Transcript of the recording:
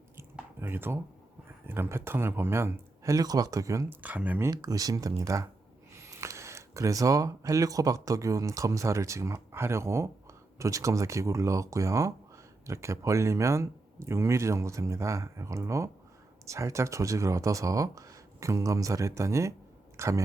여기도 이런 패턴을 보면 헬리코박터균 감염이 의심됩니다. 그래서 헬리코박터균 검사를 지금 하려고 조직검사 기구를 넣었고요. 이렇게 벌리면 6mm 정도 됩니다. 이걸로 살짝 조직을 얻어서 균 검사를 했더니 감염.